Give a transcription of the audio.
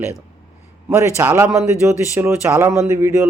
లేదు. మరి చాలామంది జ్యోతిష్యులు చాలామంది వీడియోలు.